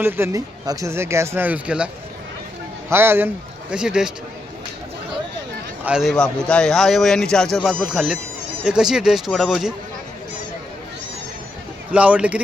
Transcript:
त्यांनी अक्षरशः गॅस नाही यूज केला. हाय आर्यन, कशी टेस्ट? अरे बापरे, काय हा हे बघ, यांनी चार चार पाच पाच खाल्लेत. हे कशी टेस्ट वडापावची? तुला आवडले? किती?